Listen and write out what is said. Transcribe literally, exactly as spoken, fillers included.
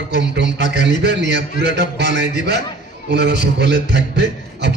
কম Tom টাকা নিবে, নিয়ে পুরাটা বানাই দিবা, ওনারা সকলে থাকবে।